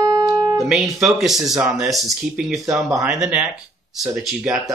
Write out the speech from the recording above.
The main focus is on this is keeping your thumb behind the neck so that you've got the